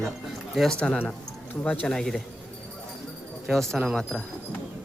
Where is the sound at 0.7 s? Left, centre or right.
Centre.